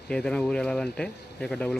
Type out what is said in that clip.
ఏదైనా ఊరు వెళ్ళాలంటే ఇక్కడ డబ్బులు.